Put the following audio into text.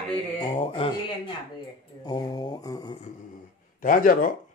ပေးတယ်။ဩအင်း လေးလည်းမျှပေးတယ်။ ဩအင်းအင်းအင်းဒါကြတော့။